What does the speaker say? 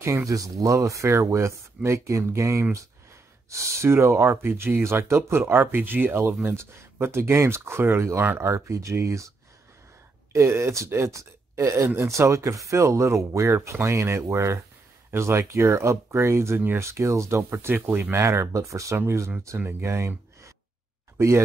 Came this love affair with making games pseudo RPGs. Like, they'll put RPG elements, but the games clearly aren't RPGs. And so it could feel a little weird playing it, where it's like your upgrades and your skills don't particularly matter, but for some reason it's in the game. But yeah,